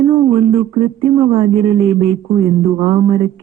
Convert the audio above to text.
ಏನೋ ಒಂದು ಕೃತ್ರಿಮವಾಗಿರಲೇಬೇಕು ಎಂದು ಆ ಮರಕ್ಕೆ.